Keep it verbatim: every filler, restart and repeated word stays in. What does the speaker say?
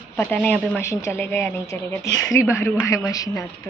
पता नहीं अभी मशीन चलेगा या नहीं चलेगा, तीसरी बार हुआ है मशीन आज तो।